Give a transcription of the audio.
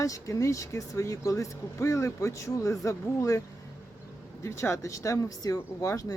Нички свої колись купили, почули, забули. Дівчата, читаємо всі уважно.